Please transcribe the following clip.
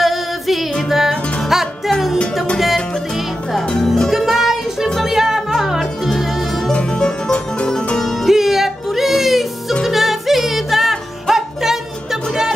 Vida há tanta mulher perdida que mais lhe valia a morte. E é por isso que na vida há tanta mulher.